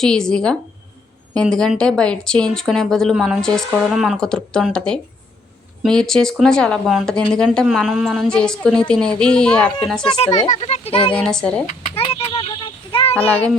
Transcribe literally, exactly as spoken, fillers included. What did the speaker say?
ఈజీగా. ఎందుకంటే బయట చేయించుకునే బదులు మనం చేసుకోవడంలో మనకు తృప్తి ఉంటుంది. మీరు చేసుకున్న చాలా బాగుంటుంది. ఎందుకంటే మనం మనం చేసుకుని తినేది హ్యాపీనెస్ ఇస్తుంది ఏదైనా సరే. అలాగే.